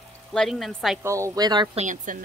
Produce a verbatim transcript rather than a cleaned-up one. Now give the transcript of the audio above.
letting them cycle with our plants in